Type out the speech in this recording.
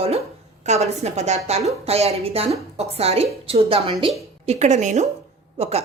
కావలసిన పదార్థాలు, తయారీ విధానం ఒకసారి చూద్దామండి. ఇక్కడ నేను ఒక